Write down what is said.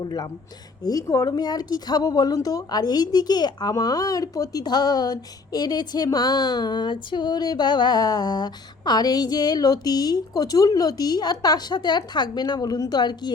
করলাম। এই গরমে আর কি খাবো বলুন তো। আর এই দিকে আমার প্রতিধন এনেছে মাছ, ওরে বাবা। আর এই যে লতি, কচুর লতি, আর তার সাথে আর থাকবে না বলুন তো আর কি।